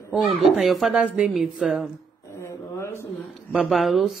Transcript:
Ondo Town. Your father's name is Babalosun.